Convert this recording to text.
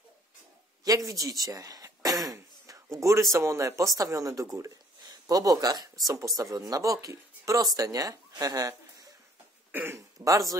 Jak widzicie, u góry są one postawione do góry. Po bokach są postawione na boki. Proste, nie? Hehe. Bardzo.